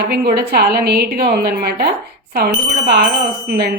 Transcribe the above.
Carving కూడా చాలా నీట్గా ఉందన్నమాట. సౌండ్ కూడా బాగా వస్తుందండి.